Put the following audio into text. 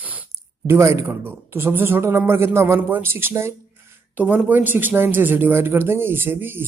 Divide कर दो। तो सबसे छोटा नंबर कितना, 1.69, तो 1.69 से इसे डिवाइड कर देंगे, इसे भी।